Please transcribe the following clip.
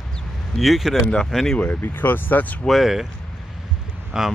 You could end up anywhere, because that's where